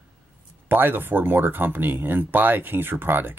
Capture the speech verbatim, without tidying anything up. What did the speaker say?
Buy the Ford Motor Company and buy Kingsford product.